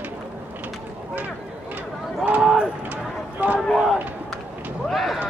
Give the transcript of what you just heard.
5-1.